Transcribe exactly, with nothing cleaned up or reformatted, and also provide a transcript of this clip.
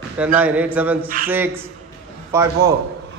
Ten nine eight seven six five four.